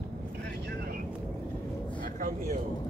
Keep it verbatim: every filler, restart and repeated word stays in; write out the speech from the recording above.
I come here.